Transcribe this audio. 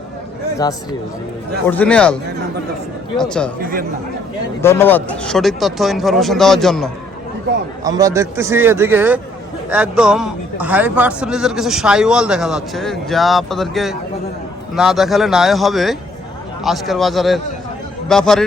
Original. আচ্ছা, ধন্যবাদ সঠিক তথ্য ইনফরমেশন দেওয়ার জন্য। আমরা দেখতেছি এদিকে একদম হাই পার্সেন্টেজের কিছু সাইওয়াল দেখা যাচ্ছে, যা আপনাদেরকে না দেখালে নাই হবে। আজকের বাজারের ব্যাপারী।